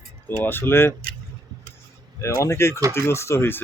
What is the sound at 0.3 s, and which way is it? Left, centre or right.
Speech, left.